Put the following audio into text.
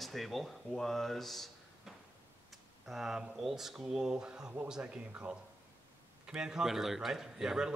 Table was old school, what was that game called? Command and Conquer, Red Alert. Right? Yeah, Red